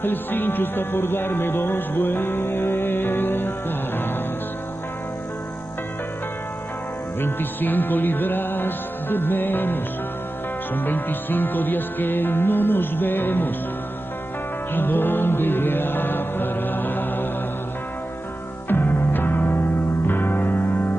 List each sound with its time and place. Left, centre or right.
0.0 s speech: left
7.2 s music: left
14.7 s music: left
18.7 s music: left